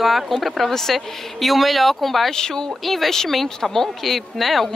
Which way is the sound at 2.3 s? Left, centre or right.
Centre.